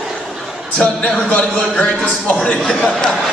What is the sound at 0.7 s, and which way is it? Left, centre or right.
Speech, left.